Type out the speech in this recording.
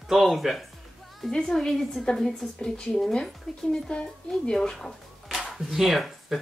Долго. Здесь вы видите таблицу с причинами какими-то и девушку. Нет.